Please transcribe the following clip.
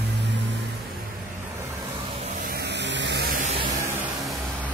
(no speech)